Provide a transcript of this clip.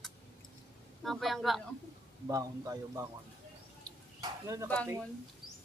Napayangga. Bangon tayo, bangon. Bangon.